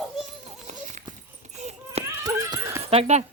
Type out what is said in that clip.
ডাক ডাক।